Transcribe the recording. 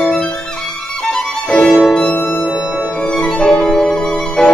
(no speech)